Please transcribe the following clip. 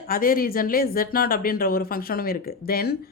அதே ரீஜன்லேயே z not அப்படின்ற ஒரு ஃபங்க்ஷனும் இருக்குது. தென்